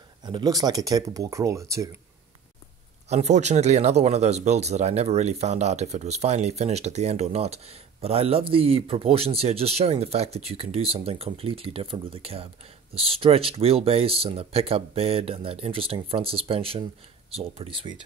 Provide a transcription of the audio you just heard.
And it looks like a capable crawler too. Unfortunately, another one of those builds that I never really found out if it was finally finished at the end or not, but I love the proportions here, just showing the fact that you can do something completely different with the cab. The stretched wheelbase and the pickup bed and that interesting front suspension is all pretty sweet.